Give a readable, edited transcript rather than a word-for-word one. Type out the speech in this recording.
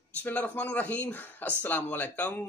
बिस्मिल्लाहिर्रहमानिर्रहीम, अस्सलाम वालेकुम।